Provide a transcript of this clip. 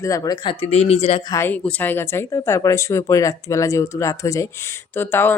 তারপরে খাতে দিই, নিজেরা খাই, গুছাই গাছাই, তো তারপরে শুয়ে পড়ি রাত্রিবেলা, যেহেতু রাত হয়ে যায়। তো তাও।